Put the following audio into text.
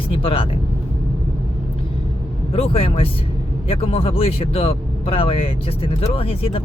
Поради. Рухаємось якомога ближче до правої частини дороги згідно.